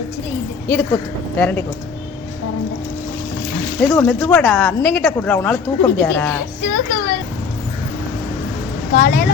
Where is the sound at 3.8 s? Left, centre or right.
Centre.